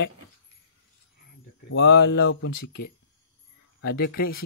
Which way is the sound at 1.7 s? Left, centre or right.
Left.